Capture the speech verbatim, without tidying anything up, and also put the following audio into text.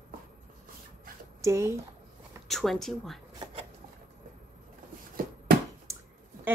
Day twenty-one.